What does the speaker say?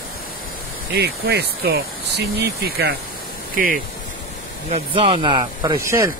E questo significa che la zona prescelta